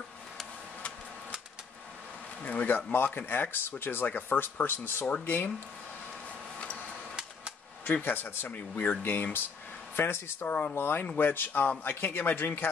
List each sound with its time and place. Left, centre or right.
2.4 s speech: left
2.9 s speech: left
7.8 s speech: left
10.4 s speech: left
10.7 s speech: left